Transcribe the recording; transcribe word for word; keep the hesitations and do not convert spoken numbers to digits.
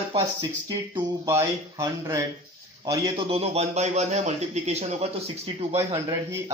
Pass sixty two by hundred और ये तो दोनों one by one है, मल्टीप्लीकेशन होगा तो sixty two by hundred he.